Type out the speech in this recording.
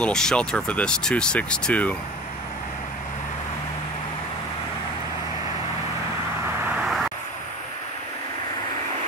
Little shelter for this 262.